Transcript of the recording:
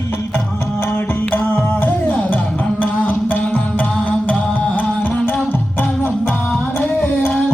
பாடிவா. தனநாம் தனநாம் தானனம் தனம் தானே.